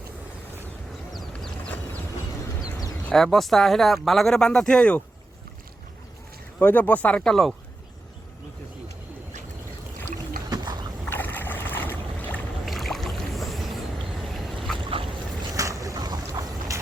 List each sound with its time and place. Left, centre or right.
1.6 s vehicle: centre
3.1 s speech: centre
6.6 s speech: centre
10.5 s a sound: right
11.1 s boat: left
12.6 s boat: centre
14.8 s duck: right
15.5 s boat: right